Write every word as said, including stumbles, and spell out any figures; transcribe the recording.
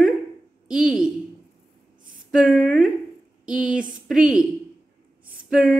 E, spr, E, spree, spr.